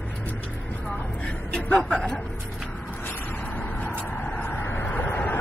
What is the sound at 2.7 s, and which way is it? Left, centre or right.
Vehicle, left.